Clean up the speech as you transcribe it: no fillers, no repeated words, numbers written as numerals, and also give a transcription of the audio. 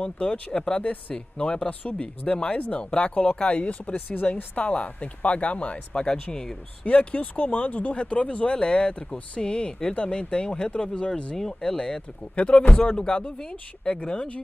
One Touch é para descer, não é para subir. Os demais não. Para colocar isso precisa instalar, tem que pagar mais, pagar dinheiros. E aqui os comandos do retrovisor elétrico. Sim, ele também tem um retrovisorzinho elétrico. Retrovisor do Gado 20 é grande.